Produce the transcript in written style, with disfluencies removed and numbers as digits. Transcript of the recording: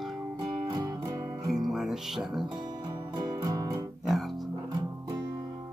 G minor 7th, F.